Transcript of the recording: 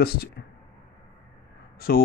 So.